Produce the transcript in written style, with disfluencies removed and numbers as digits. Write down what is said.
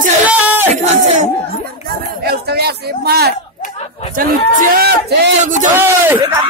चल। चल।